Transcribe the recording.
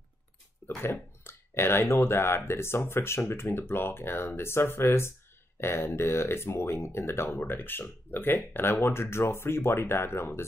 Okay, and I know that there is some friction between the block and the surface, and it's moving in the downward direction. Okay, and I want to draw free body diagram of this.